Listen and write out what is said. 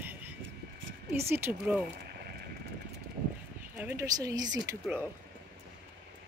Easy to grow. Lavenders are easy to grow.